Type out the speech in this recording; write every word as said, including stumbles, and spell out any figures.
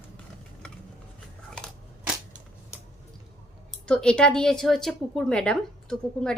তো এটা দিয়েছে হচ্ছে পুকুর ম্যাডাম। তো পুকুর ম্যাডাম।